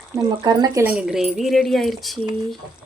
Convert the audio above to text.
நம்ம கருணக்கிழங்கு gravy ready ஆயிடுச்சு.